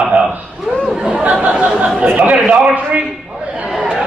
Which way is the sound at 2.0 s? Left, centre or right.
Right.